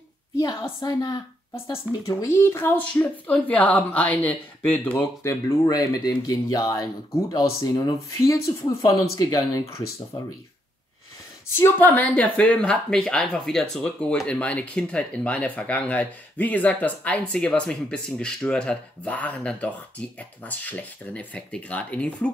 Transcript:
Wie er aus seiner, was das, Meteorit rausschlüpft. Und wir haben eine bedruckte Blu-ray mit dem genialen und gut aussehenden und viel zu früh von uns gegangenen Christopher Reeve. Superman, der Film, hat mich einfach wieder zurückgeholt in meine Kindheit, in meine Vergangenheit. Wie gesagt, das Einzige, was mich ein bisschen gestört hat, waren dann doch die etwas schlechteren Effekte, gerade in den